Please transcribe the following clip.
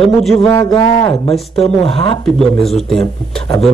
Tamo devagar, mas estamos rápido ao mesmo tempo. A